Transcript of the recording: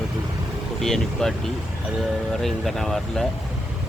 கொடியை நிப்பாட்டி அது வரை இங்கே நான் வரல.